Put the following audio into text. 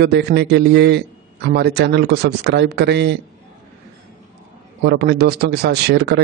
देखने के लिए हमारे चैनल को सब्सक्राइब करें और अपने दोस्तों के साथ शेयर करें।